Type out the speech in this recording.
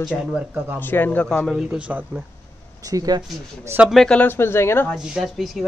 चैन work का काम हुआ होगा चैन का काम है बिल्कुल इसमें, ये देखिए साथ में। ठीक है, सिर्फ 30 रुपये। सब में कलर्स मिल जाएंगे ना। हाँ जी, 10 पीस की।